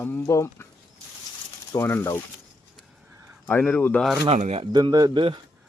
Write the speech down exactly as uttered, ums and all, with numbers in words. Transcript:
സംഭവം തോനുണ്ടാവും. അതിനൊരു ഉദാഹരണമാണ് ഞാൻ. ഇതെന്താ ഇത്?